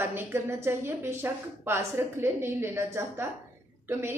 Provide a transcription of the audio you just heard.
नहीं करना चाहिए, बेशक पास रख ले, नहीं लेना चाहता। तो मेरी।